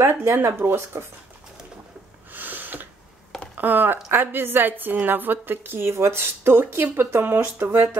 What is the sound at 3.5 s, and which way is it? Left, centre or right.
A woman's voice, right.